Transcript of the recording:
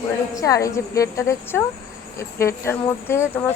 করে নিচ্ছে। আর এই যে প্লেটটা দেখছো, এই প্লেটটার মধ্যে তোমার।